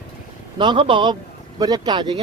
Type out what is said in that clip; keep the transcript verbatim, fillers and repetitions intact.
น้องเขาบอกว่าบรรยากาศอย่างเงี้ย.